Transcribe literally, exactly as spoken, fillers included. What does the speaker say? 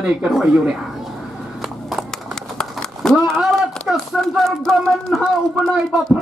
Ke urea. La alat ke central government ha ubenai ba.